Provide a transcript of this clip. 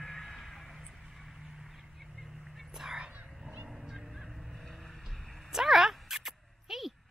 Zara. Zara! Hey!